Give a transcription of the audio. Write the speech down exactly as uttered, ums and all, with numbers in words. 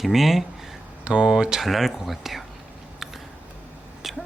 느낌이 더 잘 날 것 같아요. 자,